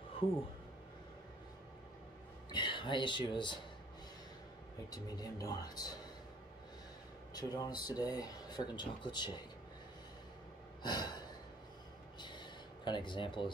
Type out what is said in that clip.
Whew. My issue is way too many damn donuts. 2 donuts today, freaking chocolate shake. Kind of example.